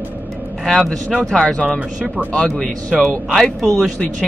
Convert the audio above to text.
have the snow tires on them. They're super ugly, so I foolishly